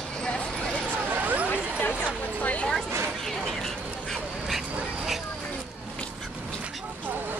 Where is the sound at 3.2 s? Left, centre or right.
Centre.